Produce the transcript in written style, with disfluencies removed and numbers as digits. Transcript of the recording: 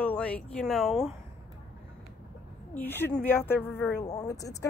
Like, you know, you shouldn't be out there for very long. It's gonna